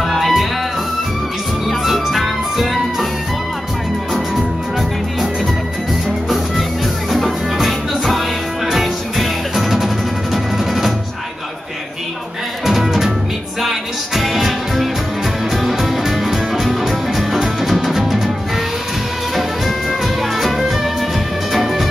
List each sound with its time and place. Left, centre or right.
0.0 s music: centre
1.7 s music: centre
6.2 s music: centre
12.6 s music: centre
19.3 s music: centre